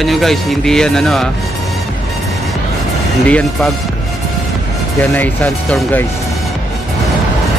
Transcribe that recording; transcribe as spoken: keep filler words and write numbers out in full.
Nyo guys, hindi yan ano ah. Hindi yan fog. Yan ay sandstorm guys.